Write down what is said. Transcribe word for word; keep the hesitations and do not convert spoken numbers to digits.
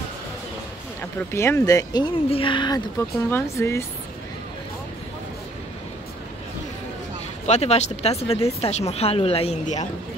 Ne apropiem de India, după cum v-am zis. Poate vă așteptați să vedeți Taj Mahalul la India.